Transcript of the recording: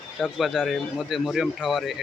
চকবাজারের মধ্যে মরিয়ম টাওয়ারে।